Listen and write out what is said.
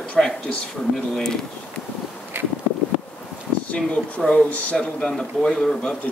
Practice for middle age. A single crow settled on the boiler above the